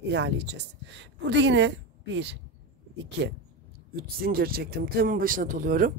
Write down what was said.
ilerleyeceğiz. Burada yine 1, 2, 3 zincir çektim. Tığımın başına doluyorum.